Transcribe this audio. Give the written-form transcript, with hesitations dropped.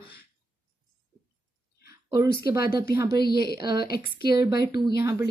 और उसके बाद आप यहाँ पर ये x square by 2 यहाँ पर।